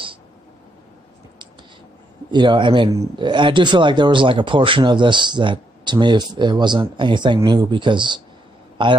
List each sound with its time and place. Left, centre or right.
2.3 s speech: centre